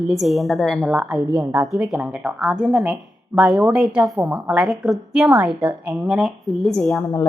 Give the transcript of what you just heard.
ചെയ്യേണ്ടത് എന്നുള്ള ഐഡിയ ഉണ്ടാക്കി വെക്കണം കേട്ടോ. ആദ്യം തന്നെ ബയോഡേറ്റ ഫോം വളരെ കൃത്യമായിട്ട് എങ്ങനെ ഫില്ല് ചെയ്യാമെന്നുള്ള.